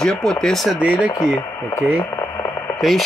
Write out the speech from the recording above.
A potência dele aqui, ok? Tem